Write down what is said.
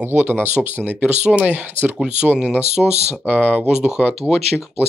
Вот она собственной персоной, циркуляционный насос, воздухоотводчик,